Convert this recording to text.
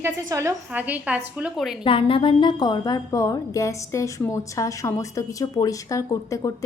ঠিক আছে, চলো আগে এই কাজগুলো করে নিই। রান্নাবান্না করবার পর গ্যাস ট্যাস মোছা সমস্ত কিছু পরিষ্কার করতে করতে।